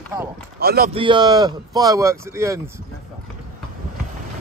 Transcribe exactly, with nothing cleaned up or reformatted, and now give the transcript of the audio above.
I love the uh, fireworks at the end. Yes, sir.